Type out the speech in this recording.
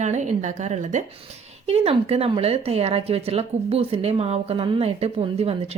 ഉണ്ടാക്കാറുള്ളത്. ഇനി നമുക്ക് നമ്മൾ തയ്യാറാക്കി വെച്ചിട്ടുള്ള കുബൂസിന്റെ മാവൊക്കെ നന്നായിട്ട് പൊന്തി വന്നിട്ടുണ്ട്.